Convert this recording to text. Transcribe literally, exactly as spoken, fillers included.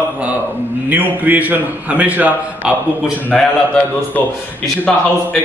New creation हमेशा आपको कुछ नया लाता है दोस्तों। इशिता हाउस।